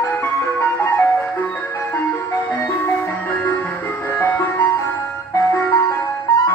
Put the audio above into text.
(no speech)